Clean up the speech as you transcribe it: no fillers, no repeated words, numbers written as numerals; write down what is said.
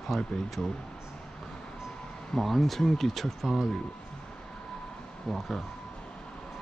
派鼻祖，晚清傑出花鳥畫家。